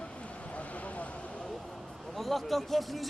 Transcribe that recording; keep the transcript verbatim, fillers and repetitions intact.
Allah'tan korkunuz.